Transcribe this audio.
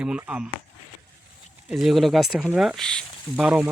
যেমন আম, এই যেগুলো গাছ থেকে আপনারা 12 মাস।